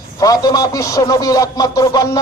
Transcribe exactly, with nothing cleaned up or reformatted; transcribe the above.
ফাতেমা বিশ্ব নবীর একমাত্র কন্যা।